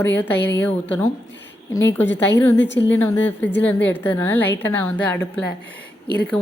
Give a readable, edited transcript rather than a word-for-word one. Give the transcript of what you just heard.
மோரையோ தயிரையோ ஊற்றணும். இன்றைக்கி கொஞ்சம் தயிர் வந்து சில்லுன்னு வந்து ஃப்ரிட்ஜிலேருந்து எடுத்ததுனால லைட்டாக நான் வந்து அடுப்பில் இருக்க.